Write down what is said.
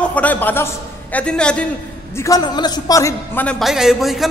সদায় বাজাজ এদিন এদিন যিখন মানে ছুপাৰ হিট মানে বাইক আহিব, সেইখন।